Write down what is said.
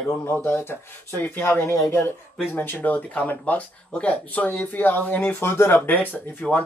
I don't know that. So if you have any idea, please mention down the comment box. Okay, so if you have any further updates, if you want